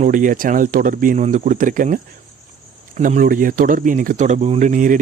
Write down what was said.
நம்மளுடைய சேனல் தொடர்பு எண் வந்து கொடுத்துருக்கேங்க. நம்மளுடைய தொடர்பு எண்ணுக்கு தொடர்பு கொண்டு நேரடி.